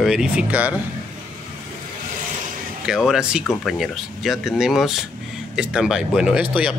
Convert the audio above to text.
Verificar que ahora sí, compañeros, ya tenemos standby. Bueno, esto ya